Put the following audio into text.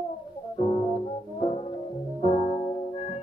(no speech)